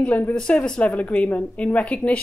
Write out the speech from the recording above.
England with a service level agreement in recognition.